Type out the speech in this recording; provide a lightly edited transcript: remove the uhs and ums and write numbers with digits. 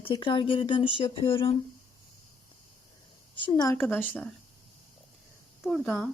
Tekrar geri dönüş yapıyorum. Şimdi arkadaşlar, burada.